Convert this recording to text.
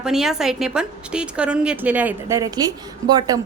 आपण या साईडने पण स्टिच करून घेतलेले आहेत डायरेक्टली बॉटम.